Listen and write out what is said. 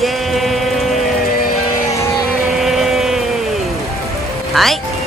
エーイ。はい。